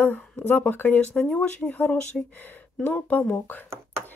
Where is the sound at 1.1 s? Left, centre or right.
Centre.